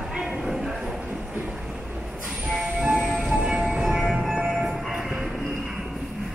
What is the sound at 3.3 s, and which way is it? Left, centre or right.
Train, centre.